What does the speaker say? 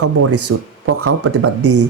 เขาบริสุทธิ์ เพราะเขาปฏิบัติดี